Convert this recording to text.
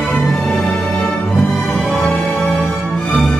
(no speech)